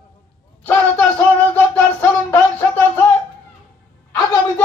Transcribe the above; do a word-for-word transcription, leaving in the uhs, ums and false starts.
জনতা salon জোরদার salon ভাইয়ের সাথে আছে। আগামী।